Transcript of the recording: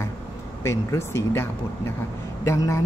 เป็นฤาษีดาบสนะคะ ดังนั้น